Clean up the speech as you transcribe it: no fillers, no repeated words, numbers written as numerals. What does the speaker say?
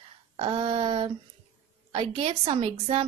I gave some examples.